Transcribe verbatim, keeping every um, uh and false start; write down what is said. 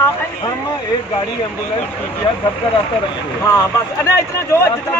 हम एक गाड़ी एम्बुलेंस कीजिए, सबका रास्ता रखते हैं। हाँ बस, अरे इतना जो जितना।